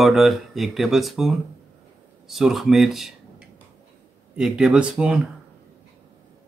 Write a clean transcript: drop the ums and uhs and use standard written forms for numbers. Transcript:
Powder 1 tablespoon, सुर्ख मिर्च 1 tablespoon.